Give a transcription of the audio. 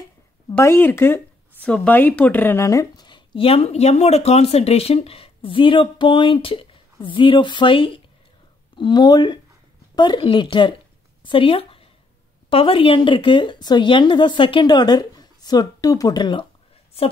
By இருக்குது, so by போட்டுறேன் நான். எம்மோட concentration 0.05 mole per litre, சரியா? பவர் என் இருக்குது, ஸோ என் தான் second order, so 2 போட்டுடலாம்.